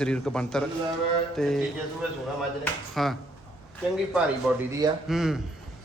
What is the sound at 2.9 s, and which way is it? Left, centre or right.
Speech, centre.